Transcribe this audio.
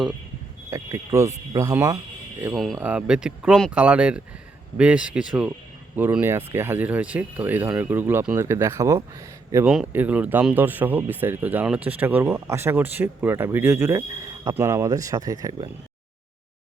একটি ক্রস ব্রাহ্মা এবং ব্যতিক্রম কালারের বেশ কিছু গরু নিয়ে আজকে হাজির হয়েছি। তো এই ধরনের গরুগুলো আপনাদেরকে দেখাবো এবং এগুলোর দাম দর সহ বিস্তারিত জানানোর চেষ্টা করব। আশা করছি পুরোটা ভিডিও জুড়ে আপনারা আমাদের সাথেই থাকবেন।